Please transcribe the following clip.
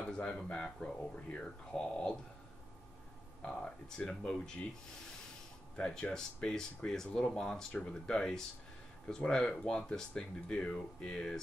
Is I have a macro over here called, it's an emoji that just basically is a little monster with a dice, because what I want this thing to do is